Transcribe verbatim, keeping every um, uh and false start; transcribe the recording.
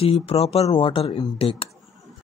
Proper water intake.